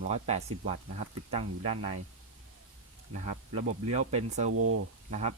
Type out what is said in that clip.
180 วัตต์นะครับ ติดตั้งอยู่ด้านใน นะครับ ระบบเลี้ยวเป็น servo นะครับ